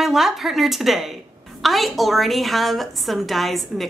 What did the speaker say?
My lab partner today. I already have some dyes mixed.